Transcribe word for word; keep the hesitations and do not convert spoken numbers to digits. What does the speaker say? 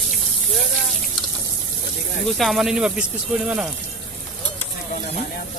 তুমি বলছো আমার নিবা, পিস পিস করে নিবা না?